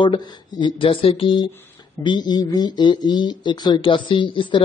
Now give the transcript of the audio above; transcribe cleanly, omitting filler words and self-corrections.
जैसे कि BEVAE 181 इस तरह।